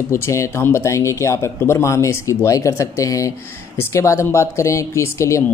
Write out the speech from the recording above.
पूछें तो हम बताएंगे कि आप अक्टूबर माह में इसकी बुआई कर सकते हैं। इसके बाद हम बात करें कि इसके लिए।